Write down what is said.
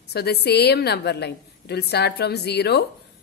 So the same number line. It will start from 0.